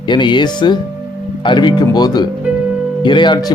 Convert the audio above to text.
என இயேசு அறிவிக்கும் போது இறையாட்சி.